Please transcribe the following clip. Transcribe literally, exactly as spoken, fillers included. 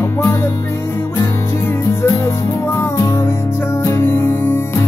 I wanna be with Jesus for all eternity.